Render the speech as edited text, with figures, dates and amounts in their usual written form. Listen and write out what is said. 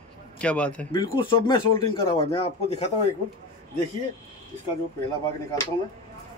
क्या बात है। बिल्कुल सब में सोल्डरिंग करा हुआ है। मैं आपको दिखाता हूँ एक मिनट, देखिए इसका जो पहला भाग निकालता हूँ मैं।